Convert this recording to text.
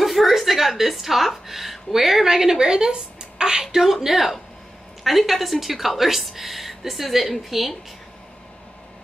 First, I got this top. Where am I gonna wear this? I don't know. I think I got this in two colors. This is it in pink.